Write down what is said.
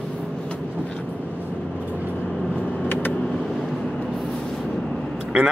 I mean,